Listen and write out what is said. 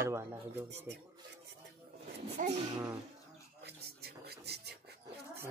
करवाना है जो। हाँ।